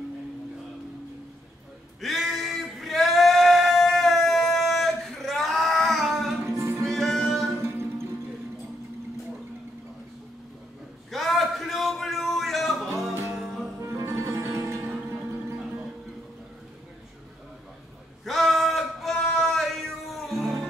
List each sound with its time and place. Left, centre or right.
2.0 s singing: centre
6.4 s music: right
6.8 s music: centre
7.6 s music: right
11.1 s a sound: centre
13.1 s music: right
18.2 s a sound: centre